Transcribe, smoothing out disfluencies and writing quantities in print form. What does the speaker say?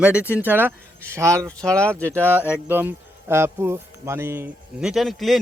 Medicine ছাড়া, সার ছাড়া, যেটা একদম মানে neat and clean.